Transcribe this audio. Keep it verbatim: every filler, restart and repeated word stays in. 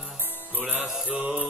Corazón.